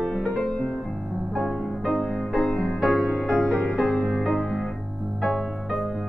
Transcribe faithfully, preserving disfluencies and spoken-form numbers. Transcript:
(no speech)